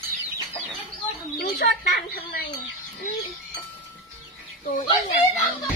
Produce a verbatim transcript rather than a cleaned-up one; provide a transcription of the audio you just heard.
มีโชคตามทำไม ตัวอีหยัง